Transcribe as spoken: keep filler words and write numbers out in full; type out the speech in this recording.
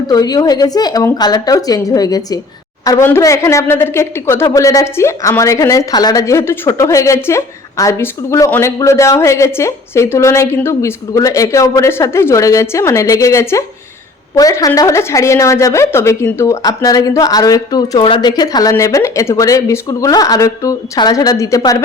তৈরিও হয়ে গেছে এবং কালারটাও চেঞ্জ হয়ে গেছে। আর বন্ধুরা, এখানে আপনাদেরকে একটি কথা বলে রাখছি, আমার এখানে থালাটা যেহেতু ছোট হয়ে গেছে আর বিস্কুটগুলো অনেকগুলো দেওয়া হয়ে গেছে, সেই তুলনায় কিন্তু বিস্কুটগুলো একে অপরের সাথে জড়ে গেছে, মানে লেগে গেছে। পরে ঠান্ডা হলে ছাড়িয়ে নেওয়া যাবে, তবে কিন্তু আপনারা কিন্তু আরও একটু চওড়া দেখে থালা নেবেন, এতে করে বিস্কুটগুলো আরও একটু ছাড়া ছাড়া দিতে পারবেন।